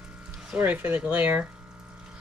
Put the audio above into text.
Sorry for the glare.